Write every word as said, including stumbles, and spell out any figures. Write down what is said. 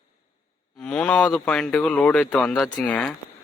மூணாவது பாயிண்ட்டுக்கு லோடு ஏற்று வந்தாச்சுங்க.